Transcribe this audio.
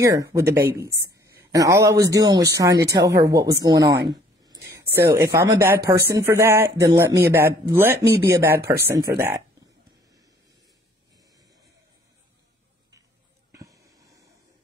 Here with the babies. And all I was doing was trying to tell her what was going on. So if I'm a bad person for that, then let me be a bad person for that.